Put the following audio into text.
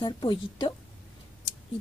Pollito. Y